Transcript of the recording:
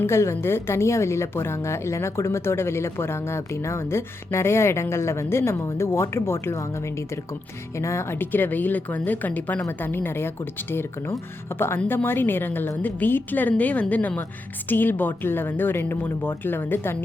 பெண்கள் வந்து தனியாக வெளியில் போகிறாங்க, இல்லைன்னா குடும்பத்தோடு வெளியில் போகிறாங்க அப்படின்னா வந்து நிறையா இடங்கள்ல வந்து நம்ம வந்து வாட்டர் பாட்டில் வாங்க வேண்டியது இருக்கும். ஏன்னா அடிக்கிற வெயிலுக்கு வந்து கண்டிப்பாக நம்ம தண்ணி நிறையா குடிச்சிட்டே இருக்கணும். அப்போ அந்த மாதிரி நேரங்களில் வந்து வீட்டிலருந்தே வந்து நம்ம ஸ்டீல் பாட்டிலில் வந்து ஒரு 2-3 பாட்டிலில் வந்து தண்ணி.